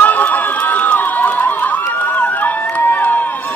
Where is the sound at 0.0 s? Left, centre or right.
Left.